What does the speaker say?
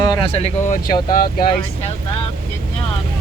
Nasa likod, shout out guys. Shout out, Junior.